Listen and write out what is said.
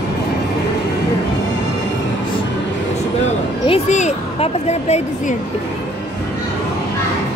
Isabella. Easy. Papa's gonna play this here.